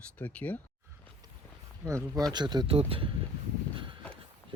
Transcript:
Ось таке. Ви бачите, тут.